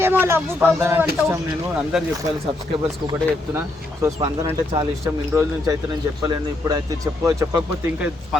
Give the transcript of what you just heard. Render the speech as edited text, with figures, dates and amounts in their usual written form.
స్పందన అంటే ఇష్టం. నేను అందరు చెప్పాలి, సబ్స్క్రైబర్స్కి ఒకటే చెప్తున్నా. సో స్పందన అంటే చాలా ఇష్టం. ఇన్ని రోజుల నుంచి అయితే నేను చెప్పలేను, ఇప్పుడైతే చెప్పకపోతే ఇంకా.